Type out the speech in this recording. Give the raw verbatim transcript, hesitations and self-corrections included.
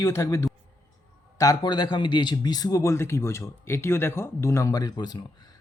এটিও থাকবে দু। তারপরে দেখো আমি দিয়েছি বিষুব বলতে কী বোঝো, এটিও দেখো দু নম্বরের প্রশ্ন।